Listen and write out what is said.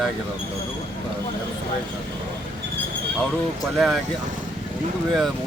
ಆಗಿರುವಂಥದ್ದು ಯಾರು ಸುರೇಶ್ ಅನ್ನೋರು. ಅವರು ಕೊಲೆ ಆಗಿ ಒಂದು.